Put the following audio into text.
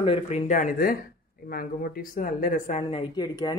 ഉള്ളൊരു പ്രിന്റാണിത്. ഈ mango motifs നല്ല രസമാണ് നൈറ്റി അടിക്കാൻ.